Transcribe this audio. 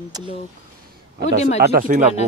Block. Huyu dem hajui kitu Hata sina.